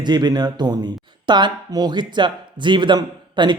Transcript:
നജീബിന് തോന്നി. താൻ മോഹിച്ച ജീവിതം തനിക്ക്.